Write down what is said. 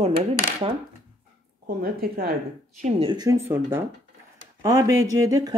Soruları lütfen konuları tekrar edin. Şimdi üçüncü soruda ABCD.